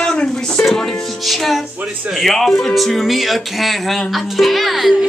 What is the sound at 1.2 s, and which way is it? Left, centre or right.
Music, centre.